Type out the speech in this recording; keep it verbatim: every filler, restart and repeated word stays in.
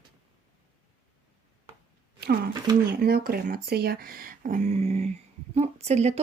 А, ні, не окремо. Це я, ем, ну, це для того,